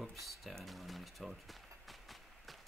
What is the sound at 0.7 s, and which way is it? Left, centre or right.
Run, centre.